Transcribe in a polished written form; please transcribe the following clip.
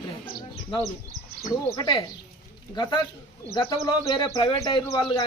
అవును, ఇప్పుడు ఒకటే గతంలో వేరే ప్రైవేట్ డైరీ వాళ్ళు కానీ.